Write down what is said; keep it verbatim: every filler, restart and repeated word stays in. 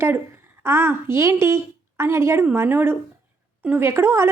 ఆ ఏంటి అని అడిగాడు మనోడు. నువ్వెక్కడో ఆలో.